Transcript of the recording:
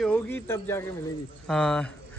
होगी तब जाके मिलेगी। हाँ।